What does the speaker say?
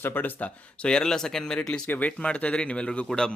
ಪಡಿಸ್ತಾ, so ಯಾರೆಲ್ಲ second merit ಲಿಸ್ಟ್ಗೆ wait ಮಾಡ್ತಾ ಇದ್ರಿ, ನೀವೆಲ್ಲರಿಗೂ ಕೂಡ.